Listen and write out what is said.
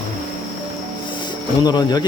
오늘은 여기.